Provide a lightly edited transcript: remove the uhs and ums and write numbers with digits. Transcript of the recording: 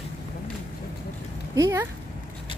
Iya.